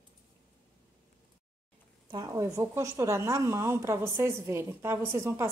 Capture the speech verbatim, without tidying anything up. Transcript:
Tá? Ó, eu vou costurar na mão pra vocês verem, tá? Vocês vão passar.